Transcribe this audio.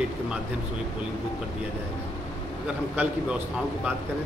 के माध्यम से वहीं पोलिंग बूथ पर दिया जाएगा। अगर हम कल की व्यवस्थाओं की बात करें।